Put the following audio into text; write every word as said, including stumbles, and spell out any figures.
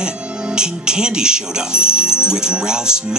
Then King Candy showed up with Ralph's.